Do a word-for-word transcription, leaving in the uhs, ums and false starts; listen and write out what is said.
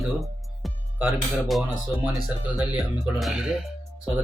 ಕಾರ್ಮಿಕರ ಭವನ ಸೋಮಾನಿ ಸರ್ಕಲ್ದಲ್ಲಿ ಹಮ್ಮಿಕೊಳ್ಳಲಾಗಿದೆ. ಸೊ.